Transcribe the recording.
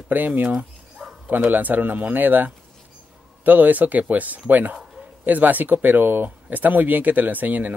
Premio, cuando lanzar una moneda, todo eso que pues bueno, es básico, pero está muy bien que te lo enseñen en